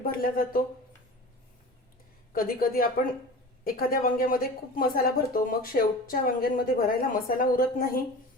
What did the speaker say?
भरला जातो. कधी कधी आपण एखाद्या वांग्यामध्ये खूप मसाला भरतो, मग शेवटच्या वांग्यांमध्ये भरायला मसाला उरत नाही.